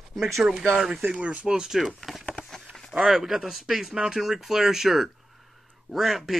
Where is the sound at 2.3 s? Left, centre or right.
Centre.